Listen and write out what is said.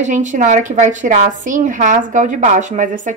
A gente, na hora que vai tirar assim, rasga o de baixo, mas esse aqui